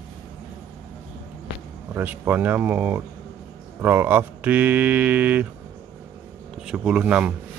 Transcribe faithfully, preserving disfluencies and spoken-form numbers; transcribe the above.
Responnya mau roll off di tujuh puluh enam.